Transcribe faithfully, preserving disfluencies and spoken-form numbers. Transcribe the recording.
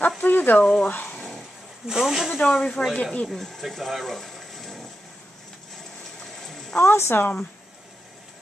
Up you go. Go open the door before I get eaten. Take the high road. Awesome.